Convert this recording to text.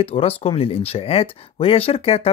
أوراسكوم للإنشاءات، وهي شركة.